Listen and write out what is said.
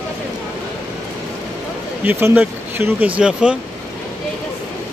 ये फंदक शुरू का ज़ियाफ़ा।